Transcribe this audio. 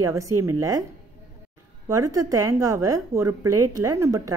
அவசியம் இல்லை. வறுத்த தேங்காவை ஒரு பிளேட்டில் நம்ம